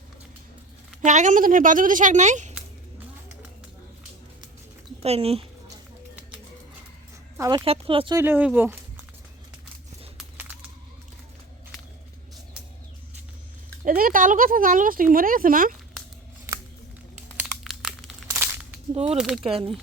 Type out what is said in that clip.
হ্যাঁ, আগের মতন হ্যাঁ বাজে বাজে শাক নাই, তাই নি? আবার খেত খোলা চইলে হইব। এদিকে আলু গাছ আছে, আলু গাছটা কি মরে গেছে মা? দূর দেখে।